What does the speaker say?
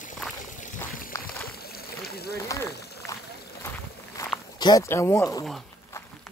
He's right here. Cats, I want one.